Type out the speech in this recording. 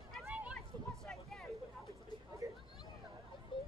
That's right there.